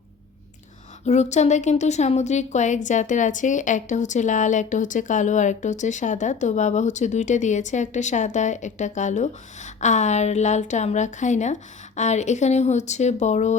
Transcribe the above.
রূপচাঁদা কিন্তু সামুদ্রিক কয়েক জাতের আছে, একটা হচ্ছে লাল, একটা হচ্ছে কালো, আর একটা হচ্ছে সাদা। তো বাবা হচ্ছে দুইটা দিয়েছে, একটা সাদা একটা কালো, আর লালটা আমরা খাই না। আর এখানে হচ্ছে বড়